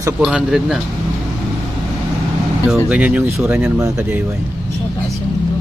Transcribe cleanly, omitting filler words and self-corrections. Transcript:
Sa 400 na. So, ganyan yung isura niyan mga ka-DIY. Sa taas yung.